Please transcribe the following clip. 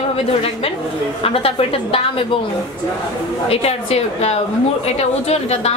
এভাবে ধরে রাখবেন। আমরা তারপর এটার দাম এবং এটার যে এটা ওজন, এটার দাম।